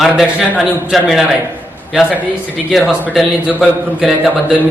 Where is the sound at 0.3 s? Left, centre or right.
Centre.